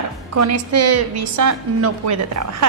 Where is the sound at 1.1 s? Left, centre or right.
Right.